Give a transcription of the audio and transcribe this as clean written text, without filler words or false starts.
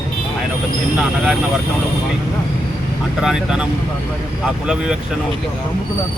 ఆయన ఒక చిన్న అణగారిన వర్గంలో పుట్టి అంటరానితనం, ఆ కుల వివక్షను.